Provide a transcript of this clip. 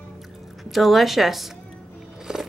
Delicious.